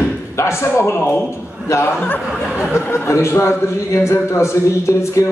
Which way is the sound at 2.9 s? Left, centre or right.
Left.